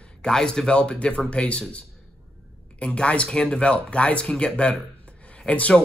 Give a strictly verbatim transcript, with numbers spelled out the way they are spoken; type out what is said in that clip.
Guys develop at different paces. And guys can develop. Guys can get better. And so